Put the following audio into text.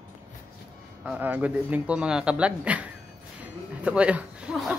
Good evening po mga ka-vlog. Ito po yung